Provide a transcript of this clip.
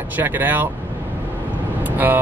Check it out.